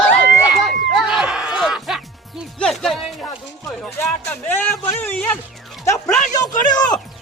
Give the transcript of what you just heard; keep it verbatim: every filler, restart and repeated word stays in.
લે, લે. યાર, તમે બધું યાર ડફડા જેવું કર્યું.